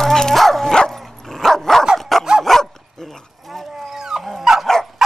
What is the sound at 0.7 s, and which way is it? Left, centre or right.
Dog, left.